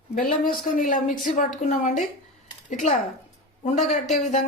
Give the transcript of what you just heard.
బెల్లం వేసుకొని ఇలా మిక్సీ పట్టుకున్నామండి. ఇట్లా ఉండగట్టే విధంగా.